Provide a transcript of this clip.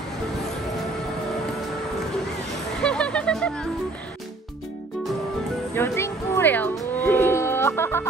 有进步了哦。